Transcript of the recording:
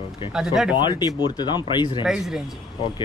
அதுதான். குவாலிட்டி பொறுத்து தான் price range. Price range. Okay.